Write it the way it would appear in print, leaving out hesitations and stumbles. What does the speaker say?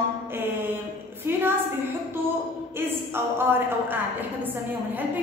في ناس بيحطوا is أو are أو am، إحنا بنسميهم ال helping.